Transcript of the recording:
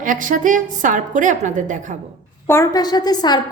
একসাথে সার্ভ করে আপনাদের দেখাবো। পরোটার সাথে সার্ভ।